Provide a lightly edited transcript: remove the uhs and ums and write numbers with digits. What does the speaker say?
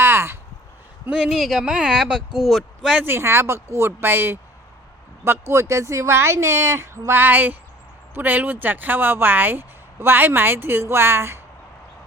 มื้อนี้ก็มาหาบักกูด ว่าสิหาบักกูดไป บักกูดก็สิหวายแน่หวาย ผู้ใดรู้จักคำว่าหวายหวายหมายถึงว่า